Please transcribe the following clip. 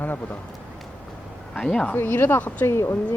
하나 보다. 아니야. 그 이러다 갑자기 언제.